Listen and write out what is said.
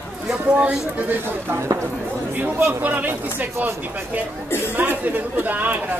Sia fuori che dentro il campo. Vi rubo ancora 20 secondi perché il maestro è venuto da Agra.